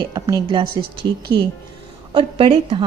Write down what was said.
अपने ग्लासेस ठीक किए और बड़े।